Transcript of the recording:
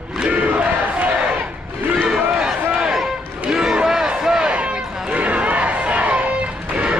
USA! USA! USA!